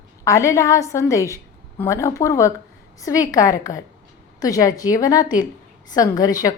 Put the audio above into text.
आलेला हा संदेश मनपूर्वक स्वीकार कर. तुझ्या जीवनातील संघर्ष.